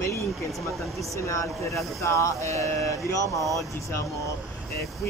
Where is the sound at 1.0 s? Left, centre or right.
Left.